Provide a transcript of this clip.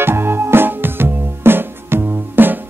(no speech)